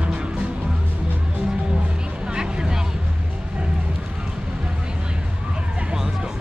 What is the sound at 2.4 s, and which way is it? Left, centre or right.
Vehicle, centre.